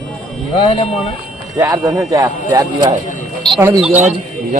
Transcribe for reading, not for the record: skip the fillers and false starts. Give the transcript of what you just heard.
જીવા એટલે મોણા. ચાર જણ હે, ચાર ચાર જીવા હે. અને બીજો હજી? બીજા.